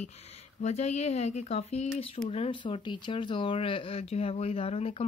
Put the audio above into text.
वजह यह है कि काफ़ी स्टूडेंट्स और टीचर्स और जो है वो इदारों ने।